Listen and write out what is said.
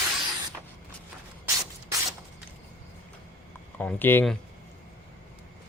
ของจริง